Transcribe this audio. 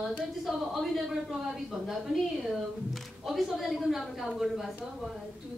तर त्यस्तो अब अभिनयबाट प्रभावित भन्दा पनि अभियस सबैजना एकदम राम्रो काम गर्नुभएको छ। 1, 2।